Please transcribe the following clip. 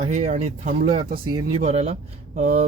आहे आणि थांबलोय आता CNG भरायला.